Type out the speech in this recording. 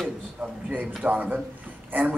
Of James Donovan, and we.